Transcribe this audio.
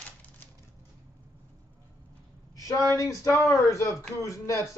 Shining Stars of Kuznetsov.